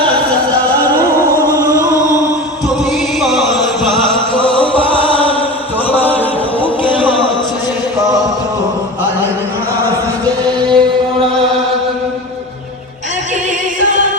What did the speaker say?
দারুল উলুম, তুমি বড় ভাগ্যবান, তোমার বুকে হচ্ছে কত আলেম হাফিজে কোরআন। একই।